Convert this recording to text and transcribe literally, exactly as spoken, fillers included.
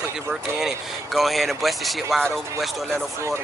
Put the work in and go ahead and bust the shit wide open, West Orlando, Florida.